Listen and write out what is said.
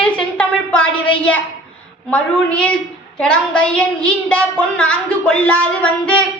செந்தமிழ் பாடி வைய மழுநீள் தடங்கையன் ஈந்த பொன் ஆங்கு கொள்ளாது வந்து.